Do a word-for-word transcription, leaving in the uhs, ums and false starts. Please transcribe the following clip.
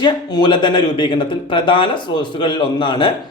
മൂലധന രൂപീകരണത്തിൽ പ്രധാന സ്രോതസ്സുകളിൽ ഒന്നാണ്.